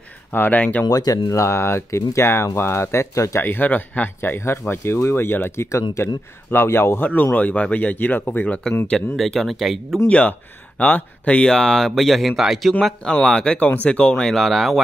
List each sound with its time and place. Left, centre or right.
0.3 s speech: left
0.8 s speech: left
1.3 s speech: left
3.4 s speech: left
9.1 s speech: centre
10.0 s speech: centre